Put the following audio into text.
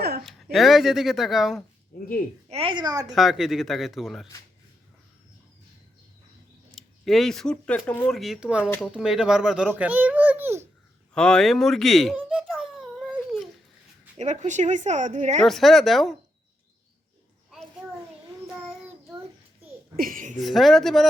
এই যেদিকে তাকাও। এই যে বাবার দিকে। থাক, এদিকে তাকাই তো ওনার। এই ছোট্ট একটা মুরগি তোমার মতো, তুমি এটা বারবার ধরো কেন? হ্যাঁ, এই মুরগি। এবার খুশি হয়েছ ধুইরা? এবার ছেড়ে দাও, ছেড়ে দিবে না।